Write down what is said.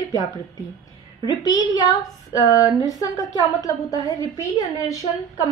व्यावृत्ति। Repeal या निरसन का क्या मतलब होता है? रिपील या निरसन का